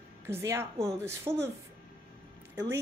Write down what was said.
Because the art world is full of illegal.